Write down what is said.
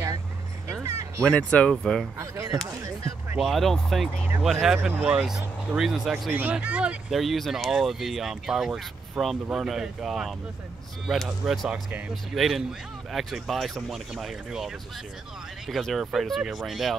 When it's over. Well, I don't think what happened was the reason it's actually even they're using all of the fireworks from the Roanoke Red Sox games. They didn't actually buy someone to come out here and do all this this year because they were afraid it was going to get rained out.